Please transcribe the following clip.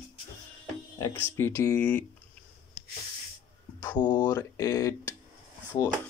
XPT 484.